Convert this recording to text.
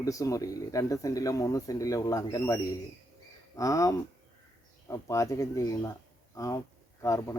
കുടുസുമുറിയിൽ 2 സെൻറ്റിലോ 3 സെൻറ്റിലോ ഉള്ള അംഗൻവാടിയിൽ ആ പാചകം ചെയ്യുന്ന ആ കാർബൺ.